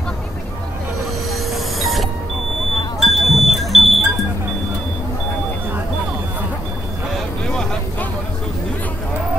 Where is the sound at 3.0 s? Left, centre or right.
Centre.